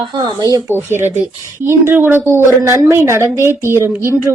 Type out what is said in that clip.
அமைய போகிறது. இன்று உனக்கு ஒரு நன்மை நடந்தே தீரும். இன்று.